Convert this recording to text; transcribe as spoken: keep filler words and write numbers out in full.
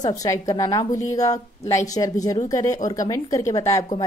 Subscribe करना ना भूलिएगा, लाइक शेयर भी जरूर करें और कमेंट करके बताएं आपको हमारी।